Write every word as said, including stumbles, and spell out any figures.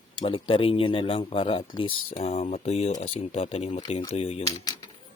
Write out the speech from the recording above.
Baliktarin nyo na lang para at least uh, matuyo, as in totally matuyong-tuyo yung.